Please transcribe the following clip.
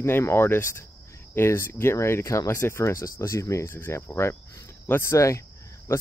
Name artist is getting ready to come. Let's say, for instance, let's use me as an example, right? Let's say